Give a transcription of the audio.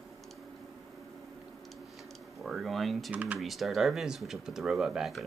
We're going to restart RViz, which will put the robot back at